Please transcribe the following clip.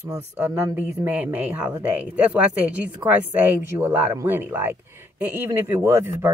Or none of these man-made holidays. That's why I said Jesus Christ saves you a lot of money. Like, and even if it was his birthday.